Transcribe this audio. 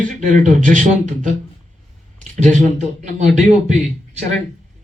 Music director Jashwant ಅಂತ, ಜಶ್ವಂತ್. ನಮ್ಮ DOP Charan.